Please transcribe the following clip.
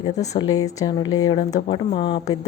కదా. సో లేచాను. లేవడంతో పాటు మా పెద్ద.